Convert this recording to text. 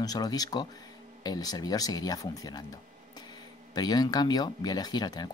Un solo disco, el servidor seguiría funcionando. Pero yo en cambio voy a elegir, al tener